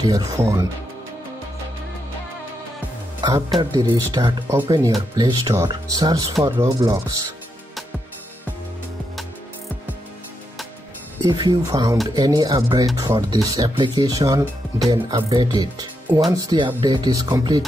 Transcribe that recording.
Your phone. After the restart, open your Play Store. Search for Roblox. If you found any update for this application, then update it. Once the update is complete,